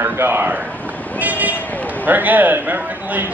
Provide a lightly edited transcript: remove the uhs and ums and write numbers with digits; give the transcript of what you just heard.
Guard. Very good. American Legion.